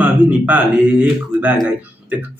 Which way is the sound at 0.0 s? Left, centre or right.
Centre.